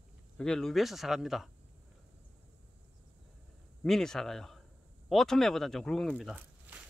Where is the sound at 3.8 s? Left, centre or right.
Centre.